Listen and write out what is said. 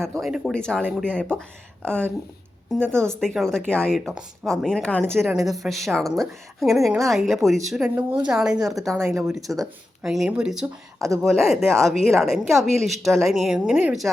അതിന്റെ കൂടി ചാളയും കൂടി ആയപ്പോൾ ഇന്നത്തെ ദിവസത്തേക്കുള്ളതൊക്കെ ആയി കേട്ടോ. അപ്പോൾ അമ്മ ഇങ്ങനെ കാണിച്ചു തരാണ് ഇത് ഫ്രഷ് ആണെന്ന്. അങ്ങനെ ഞങ്ങൾ അയില പൊരിച്ചു. 2-3 ചാളയും ചേർത്തിട്ടാണ് അയില പൊരിച്ചത്. അയിലയും പൊരിച്ചു. അതുപോലെ ഇത് അവിയലാണ്. എനിക്ക് അവിയൽ ഇഷ്ടമല്ല. ഇനി എങ്ങനെ വെച്ചാൽ.